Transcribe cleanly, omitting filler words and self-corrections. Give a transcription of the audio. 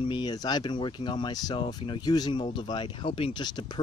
Me as I've been working on myself, you know, using Moldavite, helping just to